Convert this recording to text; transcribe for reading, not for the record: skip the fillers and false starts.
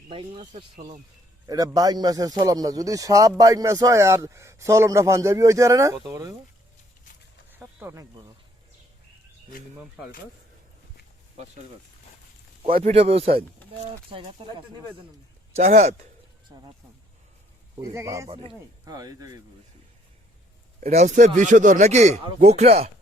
Buying মাছের সলম। এটা bike মাছের সলম না, যদি সব বাইক মাছ হয় আর সলমটা পাঞ্জাবি হইতে পারে না। কত বড় হইব? সব তো অনেক বড়। মিনিমাম 5.5, 5 5.5। কয় ফিট হবে হোসাইন? এটা 4 হাতের কাছাকাছি। 4 হাত। 4 হাত হবে। ওরে এই জায়গায় বাবারে। আছিল ভাই। হ্যাঁ, এই জায়গায় বলেছি। এটা হচ্ছে বিষধর নাকি গোখরা?